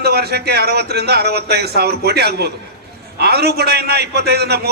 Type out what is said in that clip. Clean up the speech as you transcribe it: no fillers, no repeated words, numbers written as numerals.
ವರ್ಷಕ್ಕೆ 60ರಿಂದ 65 ಸಾವಿರ ಕೋಟಿ ಆಗ್ಬೋದು. ಆದರೂ ಕೂಡ ಇನ್ನ 25ರಿಂದ